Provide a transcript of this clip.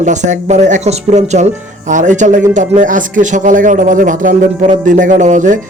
আছে একবারে একস পুরান চাল। আর এই চালটা কিন্তু আপনি আজকে সকাল 11টা বাজে ভাত রানবেন, পরের দিন 11টা বাজে।